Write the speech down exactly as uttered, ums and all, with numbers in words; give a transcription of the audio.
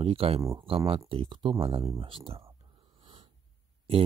理解も深まっていくと学びました。